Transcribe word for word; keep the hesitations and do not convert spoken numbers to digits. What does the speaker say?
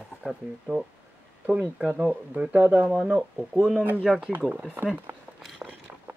かというと、トミカの豚玉のお好み焼き号ですね。